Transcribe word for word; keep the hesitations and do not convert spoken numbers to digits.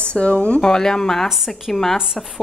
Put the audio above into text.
Olha a massa, que massa